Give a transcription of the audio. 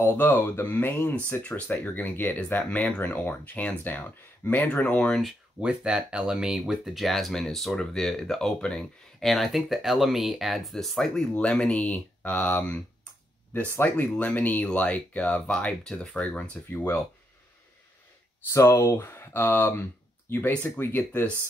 Although the main citrus that you're going to get is that mandarin orange, hands down. Mandarin orange with that Elemi, with the jasmine is sort of the opening. And I think the Elemi adds this slightly lemony, like vibe to the fragrance, if you will. So you basically get this